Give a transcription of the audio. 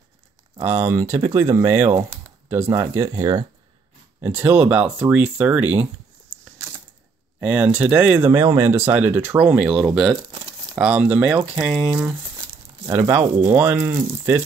Typically the mail does not get here until about 3:30. And today the mailman decided to troll me a little bit. The mail came at about 1:50.